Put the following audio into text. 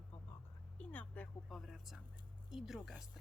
Po nogach. I na wdechu powracamy. I druga strona.